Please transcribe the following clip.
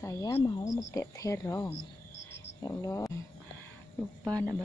Saya mau metik terong. Ya Allah, lupa nak.